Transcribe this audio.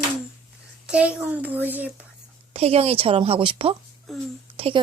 태경 보고 싶어. 태경이처럼 하고 싶어? 응. 태경.